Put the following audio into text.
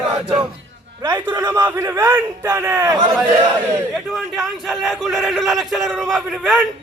రైతు రుణమాఫీని వెంటనే, ఎటువంటి ఆంక్షలు లేకుండా 2 లక్షల రుణమాఫీని వెంటనే.